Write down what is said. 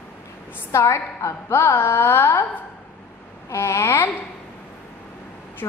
Start above and